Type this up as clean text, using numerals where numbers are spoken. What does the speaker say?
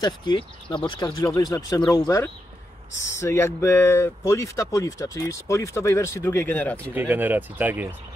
Cewki na boczkach drzwiowych z napisem Rover z jakby polifta, czyli z poliftowej wersji drugiej generacji. Drugiej generacji, tak jest.